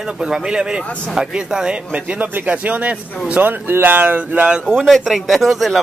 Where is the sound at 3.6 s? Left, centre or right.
Right.